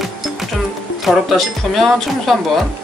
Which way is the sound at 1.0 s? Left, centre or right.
Centre.